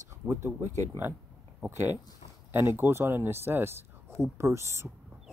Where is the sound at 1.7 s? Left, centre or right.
Right.